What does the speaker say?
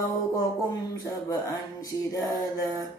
فوقكم سبعا شدادا.